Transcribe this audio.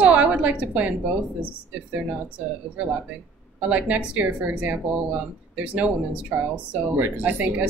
Well, I would like to play in both if they're not overlapping. Like next year, for example, there's no women's trials, so Right, 'cause I think